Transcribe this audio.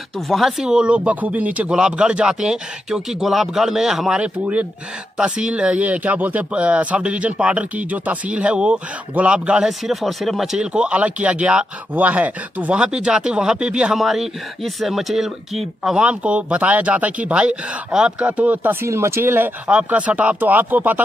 तो वहाँ से वो लोग बखूबी नीचे गुलाबगढ़ जाते हैं, क्योंकि गुलाबगढ़ में हमारे पूरे तहसील, ये क्या बोलते हैं, सब डिवीज़न पाडर की जो तहसील है वो गुलाबगढ़ है, सिर्फ और सिर्फ मचेल को अलग किया गया हुआ है। तो वहाँ पे जाते, वहाँ पे भी हमारी इस मचेल की आवाम को बताया जाता है कि भाई आपका तो तहसील मचेल है, आपका स्टाफ तो आपको पता।